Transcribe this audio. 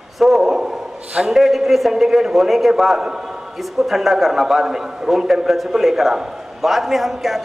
सो 100 degree centigrade होने के बाद इसको ठंडा करना, बाद में रूम टेम्परेचर को लेकर आना। बाद में हम क्या